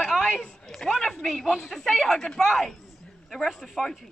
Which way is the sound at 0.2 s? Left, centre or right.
Centre.